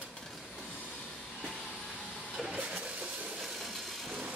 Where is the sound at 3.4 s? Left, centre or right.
Centre.